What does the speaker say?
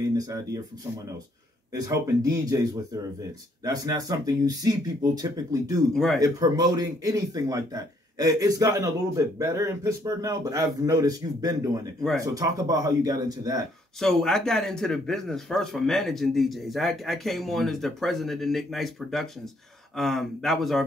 This idea from someone else is helping DJs with their events. That's not something you see people typically do. Right. In promoting anything like that. It's gotten a little bit better in Pittsburgh now, but I've noticed you've been doing it. Right. So talk about how you got into that. So I got into the business first for managing DJs. I came on as the president of Nick Nice Productions. That was our